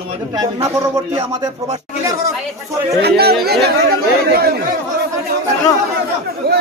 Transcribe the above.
বন্যা পরবর্তী আমাদের প্রবাস।